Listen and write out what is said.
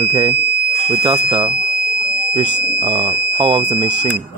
Okay, we just power off the machine.